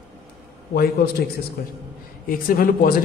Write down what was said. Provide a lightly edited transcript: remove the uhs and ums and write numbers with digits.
Y equals to x square, এক্সের value positive.